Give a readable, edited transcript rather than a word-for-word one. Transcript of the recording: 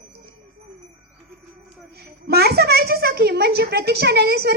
म्हाळसाबाईची सखी म्हणजे प्रतीक्षा ज्ञानेश्वर.